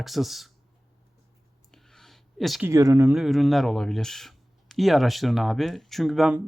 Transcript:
Haksız. Eski görünümlü ürünler olabilir. İyi araştırın abi. Çünkü ben